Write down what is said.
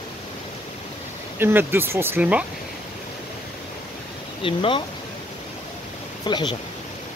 اما تدوز في وسط الماء اما في الحجر.